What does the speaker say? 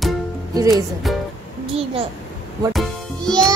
Eraser. Dino. What?